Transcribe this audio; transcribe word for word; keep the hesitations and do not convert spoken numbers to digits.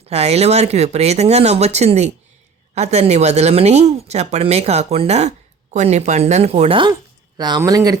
రాయలవారికి విపరీతంగా నవ్వొచ్చింది. అతన్ని వదలమని చెప్పడమే కాకుండా కొన్ని పండ్లను కూడా రామలింగడి.